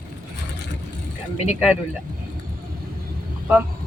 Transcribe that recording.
കമ്പനിക്കാരുമില്ല. അപ്പം.